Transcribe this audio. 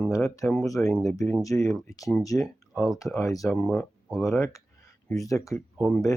Temmuz ayında birinci yıl ikinci 6 ay zammı olarak %15.